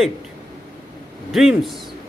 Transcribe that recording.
Dreams.